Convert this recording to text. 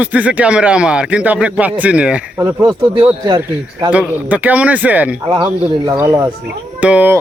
খুঁজতেছে ক্যামেরা আমার, কিন্তু আপনাকে পাচ্ছি না। মানে প্রস্তুতি হচ্ছে আর কি। তো কেমন আছেন? আলহামদুলিল্লাহ ভালো আছি। তো।